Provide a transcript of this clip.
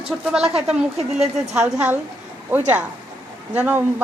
ছোট্টবেলা খাইতাম, মুখে দিলে যে ঝাল ঝাল, ওইটা যেন।